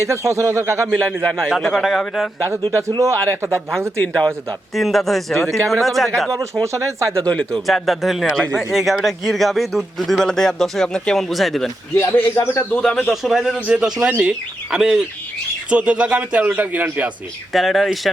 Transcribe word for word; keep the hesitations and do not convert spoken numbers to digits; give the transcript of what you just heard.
এটা সচরাচর কাকা মিলানি যায় না। দাঁতে কয়টা গাভিটার? দাঁতে দুইটা ছিল আর একটা দাঁত ভাঙছে, তিনটা হয়েছে দাঁত। তিন দাঁত হয়েছে। জি, জি, ক্যামেরা তো আমি দেখাতে পারবো, সমস্যা নেই, চার দাঁত হইলে তো হবে। চার দাঁত ধরে নেওয়া লাগবে। এই গাভিটা গির গাভি, দুধ দুই বেলা দিয়ে দর্শক আপনার কেমন বুঝাই দিবেন? জি, আমি এই গাভিটার দুধ আমি দশ ভাইদের যে দশ ভাই নি, আমি চোদ্দ জায়গা আমি তেরো লিটার গ্যারান্টি আছে। তেরো লিটার।